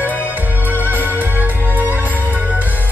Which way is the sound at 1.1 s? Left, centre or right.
Right.